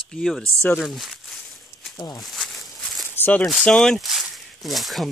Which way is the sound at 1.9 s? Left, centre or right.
Left.